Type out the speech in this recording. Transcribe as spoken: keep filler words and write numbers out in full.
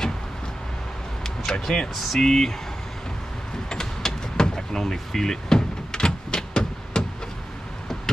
Which I can't see. I can only feel it.